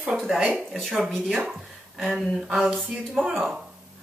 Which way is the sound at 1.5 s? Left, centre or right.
Centre.